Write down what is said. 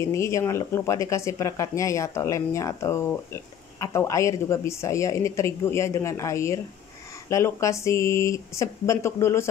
Ini jangan lupa dikasih perekatnya ya, atau lemnya, atau air juga bisa ya. Ini terigu ya dengan air. Lalu kasih bentuk dulu.